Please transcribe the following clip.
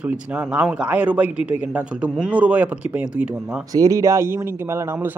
சொல்லிச்சுன்னா நான் உனக்கு 1000 ரூபாய்க்கு ட்ரீட் வைக்கிறேன்டான்னு சொல்லிட்டு 300 ரூபாயை பக்கி பையன் தூக்கிட்டு வந்தான். சரிடா ஈவினிங்க்கு மேலே நாமளும்.